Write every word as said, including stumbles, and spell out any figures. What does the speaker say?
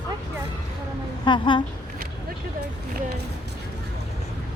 Bak ya, Hı hı. Ne kadar güzel.